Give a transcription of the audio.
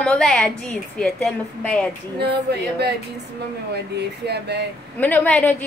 I buy a jeans for you. Tell me if I buy a jeans. No, but you buy jeans for mommy one day. If you buy. I don't buy no jeans.